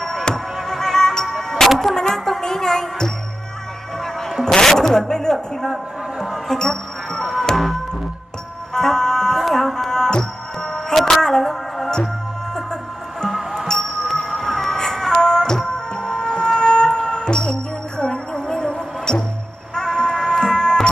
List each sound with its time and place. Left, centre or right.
0.3 s music: left
0.7 s music: centre
5.0 s speech: left
6.6 s music: centre
9.4 s music: centre
10.7 s music: centre
13.5 s music: centre